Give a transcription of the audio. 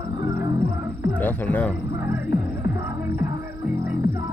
Nothing, no.